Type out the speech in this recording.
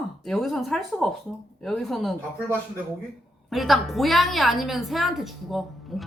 여기선 살 수가 없어. 여기서는 다 풀밭인데 거기? 일단 고양이 아니면 새한테 죽어.